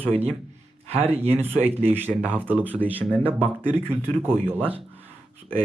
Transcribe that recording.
Söyleyeyim. Her yeni su ekleyişlerinde, haftalık su değişimlerinde bakteri kültürü koyuyorlar.